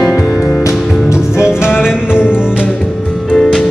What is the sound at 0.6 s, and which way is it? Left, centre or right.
Music, left.